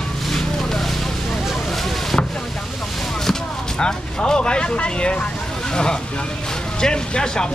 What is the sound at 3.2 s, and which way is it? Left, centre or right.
Speech, centre.